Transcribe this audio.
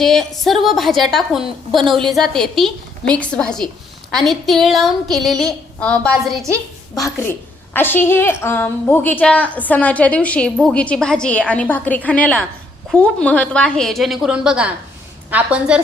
जे सर्व भाज्या टाकून बनवली जाते ती मिक्स भाजी आणि तीळ लावून केलेली बाजरीची भाकरी. अशी ही भोगीच्या सणाच्या दिवशी भोगीची भाजी आणि भाकरी खाण्याला खूप महत्त्व आहे. जेणेकरून बघा, आपण जर